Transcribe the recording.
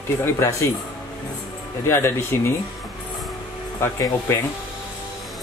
Dikalibrasi. Jadi ada di sini pakai obeng.